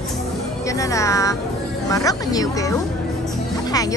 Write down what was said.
Cho nên là mà rất là nhiều kiểu khách hàng vô.